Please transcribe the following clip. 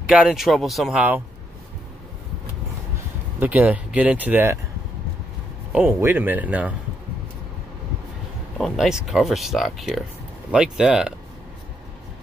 Got in trouble somehow. Looking to get into that. Oh, wait a minute now. Oh, nice cover stock here. I like that.